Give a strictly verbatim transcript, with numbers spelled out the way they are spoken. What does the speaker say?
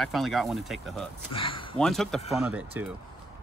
I finally got one to take the hooks. One took the front of it too.